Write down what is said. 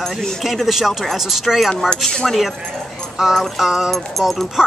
He came to the shelter as a stray on March 20th out of Baldwin Park.